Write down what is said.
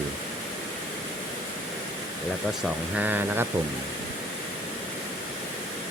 แล้วก็25นะครับผม